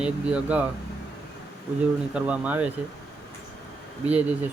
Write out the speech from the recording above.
એક દી અગાઉ ઉજવણી કરવામાં આવે છે. બીજે દિવસે.